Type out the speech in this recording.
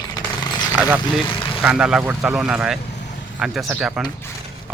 आज आपली कांदा लागवड चालू होणार आहे आणि त्यासाठी आपण.